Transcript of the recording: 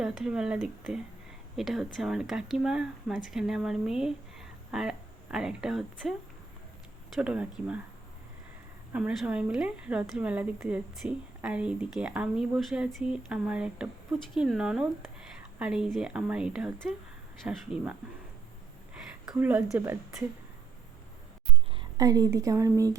রথের মেলা দেখতে। এটা হচ্ছে আমার কাকিমা, মাঝখানে আমার মেয়ে, আর আর একটা হচ্ছে ছোটো কাকিমা। আমরা সবাই মিলে রথের মেলা দেখতে যাচ্ছি। আর এইদিকে আমি বসে আছি, আমার একটা পুচকি ননদ, আর এই যে আমার এটা হচ্ছে শাশুড়ি মা, খুব লজ্জা পাচ্ছে। আর এইদিকে আমার মেয়েকে।